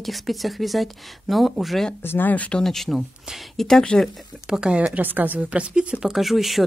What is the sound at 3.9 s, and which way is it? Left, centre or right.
Speech, centre.